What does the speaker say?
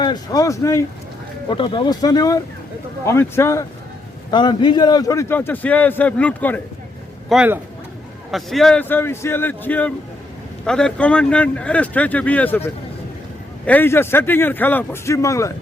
সাহস নেই ওটা ব্যবস্থা নেওয়ার। অমিত শাহ তারা নিজেরাও জড়িত আছে, সিআইএসএফ লুট করে কয়লা, আর সিআইএসএফ ইসিএল এর জিএম তাদের কমান্ড্যান্ট অ্যারেস্ট হয়েছে বিএসএফ এর। এই যে সেটিংয়ের খেলা পশ্চিমবাংলায়।